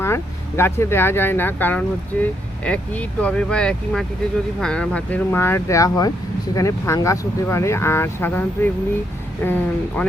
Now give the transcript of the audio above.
মাড় গাছে দেওয়া যায় না, কারণ হচ্ছে একই টবে বা একই মাটিতে যদি ভাতের মাড় দেওয়া হয় সেখানে ফাঙ্গাস হতে পারে। আর সাধারণত এগুলি অনেক।